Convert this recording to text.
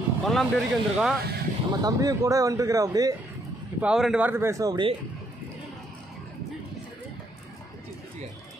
கொல்லாம்பட்டி வரைக்கும் வந்திருக்கோம். நம்ம தம்பியும் கூட வந்துருக்கிறோம். அப்படி இப்போ அவர் ரெண்டு வார்த்தை பேசுவோம். அப்படி.